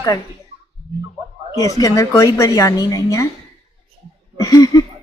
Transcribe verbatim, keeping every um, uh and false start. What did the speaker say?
कर दिया कि इसके अंदर कोई बिरयानी नहीं है।